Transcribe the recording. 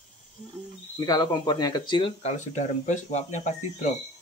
Ini kalau kompornya kecil, kalau sudah rembes uapnya pasti drop.